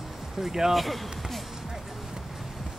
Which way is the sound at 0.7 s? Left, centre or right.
Centre.